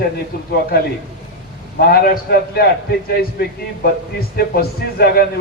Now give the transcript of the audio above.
नेतृत्वाखाली महाराष्ट्रातल्या 48 पैकी 32 ते 35 जागा.